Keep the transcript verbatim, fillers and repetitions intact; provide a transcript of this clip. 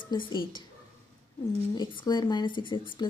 Plus eight x square minus six x plus.